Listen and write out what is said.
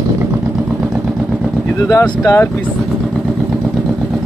இதுதான் star piece.